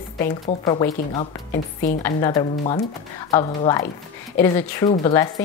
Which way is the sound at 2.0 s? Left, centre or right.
Centre.